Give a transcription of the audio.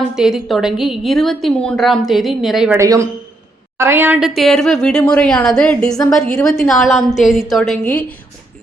தேதி தொடங்கி 23ஆம் தேதி நிறைவடையும். அரையாண்டு தேர்வு விடுமுறையானது டிசம்பர் 24ஆம் தேதி தொடங்கி.